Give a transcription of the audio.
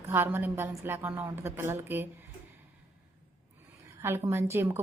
Hormone imbalance లేకుండా ఉంటుంది పిల్లలకి. వాళ్ళకి మంచి ఎముక.